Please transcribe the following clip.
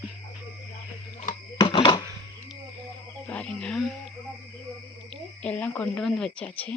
பாருங்க, எல்லாம் கொண்டு வந்து வச்சாச்சு.